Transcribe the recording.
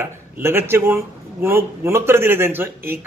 लगतचे गुणोत्तर दिले त्यांचं.